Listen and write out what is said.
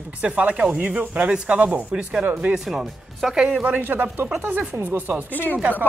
Que você fala que é horrível, pra ver se ficava bom. Por isso que veio esse nome. Só que aí agora a gente adaptou pra trazer fumos gostosos. Porque a gente não quer ficar